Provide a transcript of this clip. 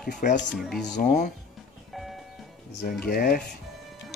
Que foi assim: Bison, Zangief.